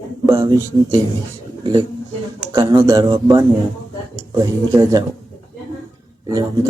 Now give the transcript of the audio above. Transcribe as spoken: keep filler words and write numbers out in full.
બાવીસ ને ત્રેવીસ, એટલે કાલનો દાડો આપવાનો, પછી રજાઓ. એટલે આમ તો.